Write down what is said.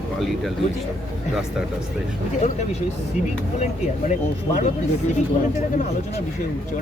বালি টালি এসব রাস্তা টাস্তা এসব। একটা বিষয়, সিভিক ভলেন্টিয়ার, মানে বারবার করে সিভিক ভলেন্টিয়ার কেন আলোচনার বিষয় উঠছে?